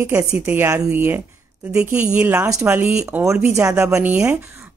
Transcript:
कैसी तैयार हुई है। तो देखिए ये लास्ट वाली और भी ज़्यादा बनी है।